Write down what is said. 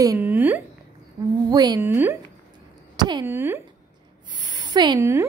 Tin, win, tin, fin.